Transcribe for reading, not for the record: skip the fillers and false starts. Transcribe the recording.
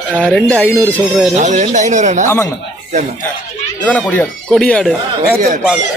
2500 சொல்றாரு. அது 2500. ஆமாங்கண்ணா. சரிண்ணா. இது வேணா கொடியாடு. கொடியாடு. மேய்ச்சல் பால்.